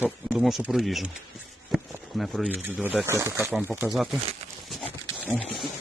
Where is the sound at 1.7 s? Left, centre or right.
Centre.